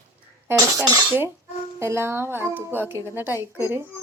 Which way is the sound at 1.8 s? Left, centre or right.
Right.